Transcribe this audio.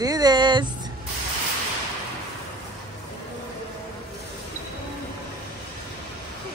Do this.